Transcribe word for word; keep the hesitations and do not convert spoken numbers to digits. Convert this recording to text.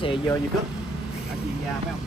Xe vô như cướp. Chuyên gia mấy ông.